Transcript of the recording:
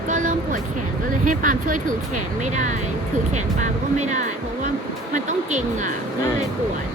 ก็เริ่มปวดแขนก็เลยให้ปาล์มช่วยถือแขนไม่ได้ ถือแขนปาล์มก็ไม่ได้ เพราะว่ามันต้องเกร็งอ่ะ ก็เลยปวด